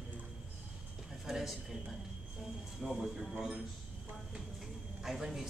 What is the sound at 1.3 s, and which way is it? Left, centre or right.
Speech, centre.